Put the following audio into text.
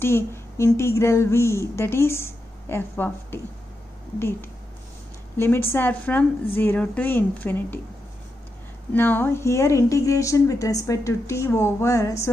T integral v, that is f of t dt. Limits are from 0 to infinity. Now here integration with respect to t over, so